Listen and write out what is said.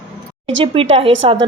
हे जे पीठ आहे साधारण.